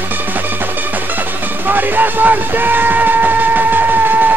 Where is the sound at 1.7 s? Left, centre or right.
Right.